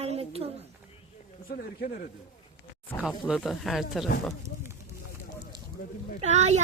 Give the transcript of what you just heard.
Gelmekte olan. Bu sene erken eridi. Kapladı her tarafı. Aa.